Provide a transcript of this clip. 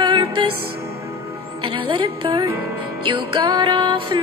Purpose, and I let it burn. You got off.